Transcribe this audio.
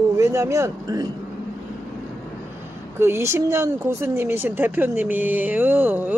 왜냐면 그 20년 고수님이신 대표님이.